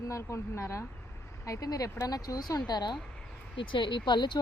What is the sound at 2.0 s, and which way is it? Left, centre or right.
Speech, left.